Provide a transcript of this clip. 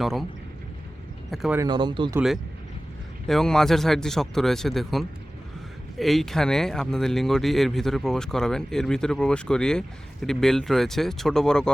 নরম, একেবারে নরম তুলতুলে, এবং মাঝের সাইডটি শক্ত রয়েছে। দেখুন, এইখানে আপনাদের লিঙ্গটি এর ভিতরে প্রবেশ করাবেন। এর ভিতরে প্রবেশ করিয়ে এটি বেল্ট রয়েছে, ছোট বড়।